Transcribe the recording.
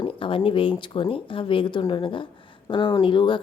అవన్నీ వేయించుకొని అవి వేగుతుండగా మనం నిలువుగా.